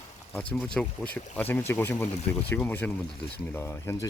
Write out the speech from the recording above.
아침 일찍 오신 분들도 있고 지금 오시는 분들도 있습니다. 현재.